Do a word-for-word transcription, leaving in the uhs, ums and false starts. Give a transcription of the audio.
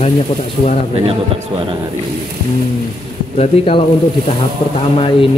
Hanya kotak suara. Hanya kotak suara hari ini. Hmm. Berarti kalau untuk di tahap pertama ini.